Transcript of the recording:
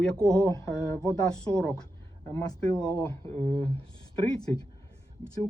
У якого вода 40, мастило 30, цілком.